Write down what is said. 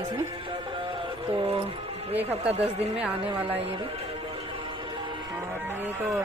इसमें, तो एक हफ्ता 10 दिन में आने वाला है ये भी। और ये तो।